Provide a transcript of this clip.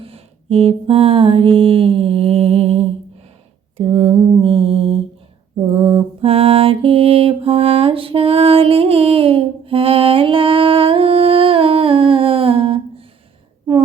এপারে, তুমি ওপারে ভাসালে ভেলা।